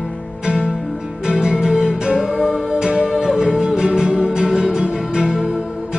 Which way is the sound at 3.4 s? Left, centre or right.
Right.